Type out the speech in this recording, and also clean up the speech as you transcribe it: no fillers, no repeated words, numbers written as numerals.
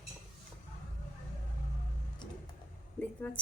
দেখতে পাচ্ছ?